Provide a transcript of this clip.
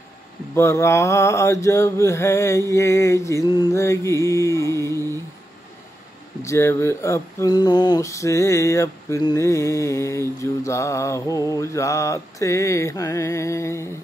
बड़ा अजब है ये जिंदगी, जब अपनों से अपने जुदा हो जाते हैं।